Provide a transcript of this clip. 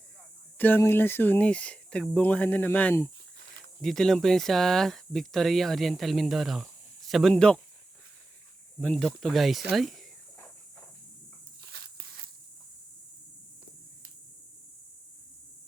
Daming lansones. Tagbungahan na naman. Dito lang po yun sa Victoria Oriental Mindoro. Sa bundok. Bundok to guys. Ay.